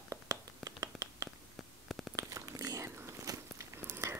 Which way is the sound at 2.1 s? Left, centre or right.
Right.